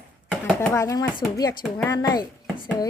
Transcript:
หากแต่ว่ายังมาสู่เวียกสู่งานได้เสย